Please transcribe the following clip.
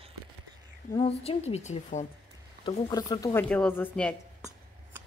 Ну, зачем тебе телефон? Такую красоту хотела заснять.